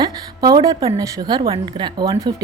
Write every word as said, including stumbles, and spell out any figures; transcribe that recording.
Powder பண்ண sugar one gram one fifty.